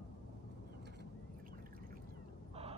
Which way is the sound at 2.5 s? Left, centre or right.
Centre.